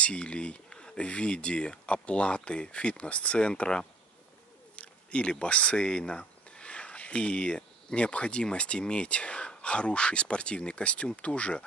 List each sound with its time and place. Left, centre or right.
0.0 s speech: left
4.7 s speech: left